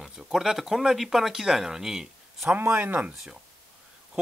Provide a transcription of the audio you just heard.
うんですよ。これだってこんな立派な機材なのに3万円なんですよ。